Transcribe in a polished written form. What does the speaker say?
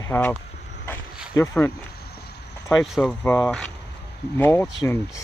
Have different types of mulch and